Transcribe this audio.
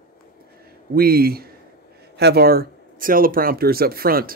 We have our teleprompters up front.